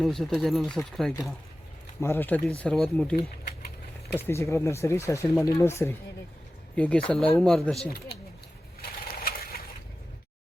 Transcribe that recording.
नवसत्ता चॅनलला सबस्क्राईब करा. महाराष्ट्रातील सर्वात मोठी 35 एकरात नर्सरी, शासनमान्य नर्सरी. योग्य सल्ला व मार्गदर्शन.